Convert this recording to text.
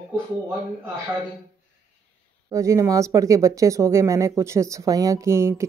कुफुवन अहद। तो जी नमाज़ पढ़ के बच्चे सो गए, मैंने कुछ सफाइयाँ की।